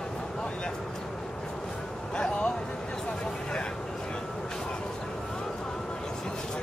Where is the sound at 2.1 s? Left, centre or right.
Left.